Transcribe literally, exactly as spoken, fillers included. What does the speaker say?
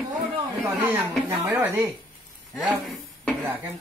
ตอนนี้ยังยังไม่ได้ที่ เดี๋ยวเวลาแก้ม